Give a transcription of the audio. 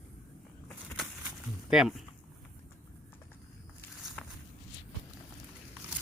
แต้ม